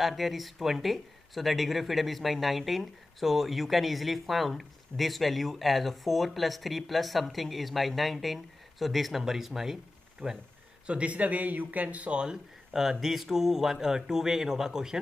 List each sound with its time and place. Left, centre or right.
0.0 s speech: centre
10.2 s speech: right
13.0 s speech: centre